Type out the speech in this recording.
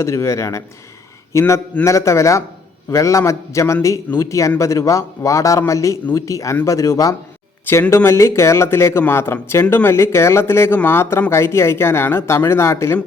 രൂപ വരെയാണ്. ഇന്നലത്തെ വില വെള്ള ജമന്തി 150 രൂപ, വാടാർമല്ലി 150 രൂപ. ചെണ്ടുമല്ലി കേരളത്തിലേക്ക് മാത്രം. ചെണ്ടുമല്ലി കേരളത്തിലേക്ക് മാത്രം കയറ്റി അയക്കാനാണ് തമിഴ്നാട്ടിലും.